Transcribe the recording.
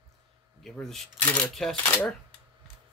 Give her a test there.